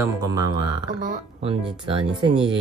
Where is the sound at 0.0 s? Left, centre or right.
Centre.